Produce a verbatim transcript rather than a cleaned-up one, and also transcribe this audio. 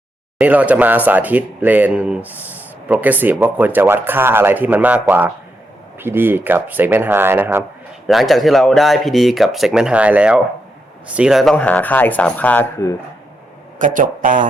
นี่เราจะมาสาธิตเลนส์ progressive ว่าควรจะวัดค่าอะไรที่มันมากกว่า PD กับ segment height นะครับ หลังจากที่เราได้ PD กับ segment height แล้ว สิ่งที่เราต้องหาค่าอีก สาม ค่าคือ กระจกตา